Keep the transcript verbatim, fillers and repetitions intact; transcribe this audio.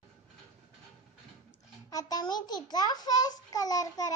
आता मी तिचा face colour.